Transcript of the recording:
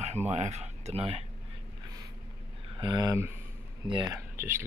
Might have, don't know. Yeah, just